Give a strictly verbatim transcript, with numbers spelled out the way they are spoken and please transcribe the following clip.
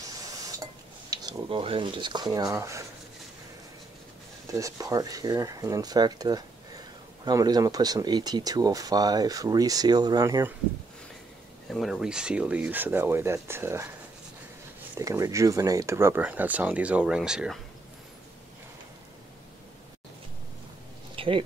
So we'll go ahead and just clean off this part here, and in fact, uh, what I'm gonna do is I'm gonna put some A T two oh five reseal around here. I'm gonna reseal these so that way that uh, they can rejuvenate the rubber that's on these O-rings here. Okay,